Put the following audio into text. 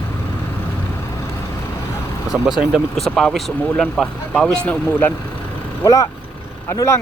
Basang-basa yung damit ko sa pawis, umuulan pa. Pawis na umuulan. Wala. Ano lang.